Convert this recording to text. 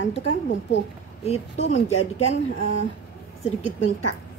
Itu kan lumpuh, itu menjadikan sedikit bengkak.